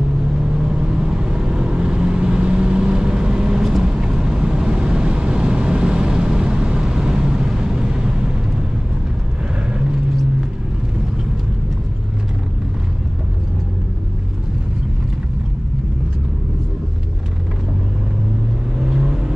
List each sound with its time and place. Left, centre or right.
0.4 s vehicle: centre
18.8 s vehicle: centre